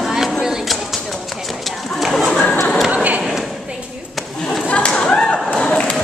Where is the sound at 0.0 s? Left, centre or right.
Centre.